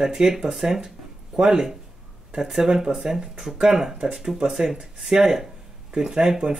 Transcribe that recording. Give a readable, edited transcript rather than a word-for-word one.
38%, Kwale 37%, Turkana 32%, Siaya 29.